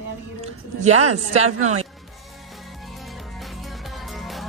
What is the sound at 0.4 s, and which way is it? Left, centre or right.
Speech, right.